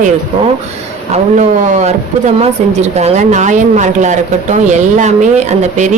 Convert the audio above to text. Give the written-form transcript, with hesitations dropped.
இருக்கும். அவ்வளோ அற்புதமாக செஞ்சுருக்காங்க. நாயன்மார்களாக இருக்கட்டும் எல்லாமே அந்த பெரிய.